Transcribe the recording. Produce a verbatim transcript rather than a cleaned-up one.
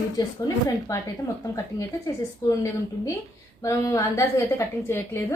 Use చేసుకొని front part అయితే మొత్తం కటింగ్ అయితే చేసేసుకునేది ఉంటుంది. మనం అందాజుగా అయితే కటింగ్ చేయట్లేదు.